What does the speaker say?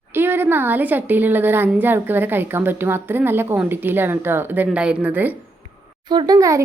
ഈ ഒരു 4 ചട്ടിയിലുള്ളത് ഒരു 5 ആൾക്ക് വരെ കഴിക്കാൻ പറ്റും. അത്രയും നല്ല ക്വാണ്ടിറ്റിയിലാണ് കേട്ടോ ഇതുണ്ടായിരുന്നത്. ഫുഡും കാര്യങ്ങളും.